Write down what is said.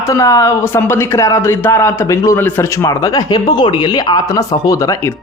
ಆತನ ಸಂಬಂಧಿಕರು ಯಾರಾದ್ರೂ ಇದ್ದಾರಾ ಅಂತ ಬೆಂಗಳೂರಿನಲ್ಲಿ ಸರ್ಚ್ ಮಾಡಿದಾಗ ಹೆಬ್ಬಗೋಡಿಯಲ್ಲಿ ಆತನ ಸಹೋದರ ಇರ್ತಾನೆ.